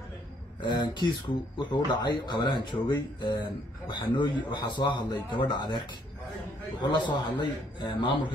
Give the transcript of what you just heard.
Kiisku wuxuu u dhacay qabalahan joogay. Waxaa soo hadlay gabadha adeerka, wuxuu la soo hadlay maamulka.